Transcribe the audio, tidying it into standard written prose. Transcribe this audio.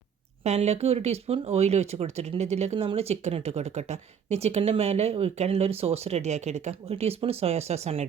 പാനിലേക്ക് 1 teaspoon oil ഒഴിച്ച് കൊടുത്തിട്ടുണ്ട്. ഇതിലേക്ക് നമ്മൾ ചിക്കൻ ഇട്ട് കൊടുക്കട്ടെ. ഇനി ചിക്കന്റെ മേലെ ഒഴിക്കാനുള്ളൊരു സോസ് റെഡിയാക്കി എടുക്കാം. 1 ടീസ്പൂൺ സോയാ സോസാണ്.